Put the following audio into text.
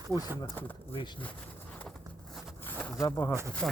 Ось у нас тут лишні. Забагато. Так.